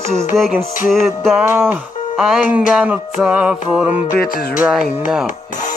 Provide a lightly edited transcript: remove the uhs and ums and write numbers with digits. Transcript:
They can sit down. I ain't got no time for them bitches right now.